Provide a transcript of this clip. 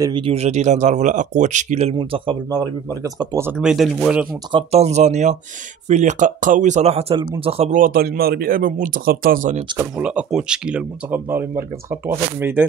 فيديو جديد نتعرفوا على أقوى تشكيله المنتخب المغربي في مركز خط وسط الميدان لمواجهة منتخب تنزانيا في لقاء قوي صراحة. المنتخب الوطني المغربي امام منتخب تنزانيا. نتعرفوا على أقوى تشكيله المنتخب المغربي في مركز خط وسط الميدان.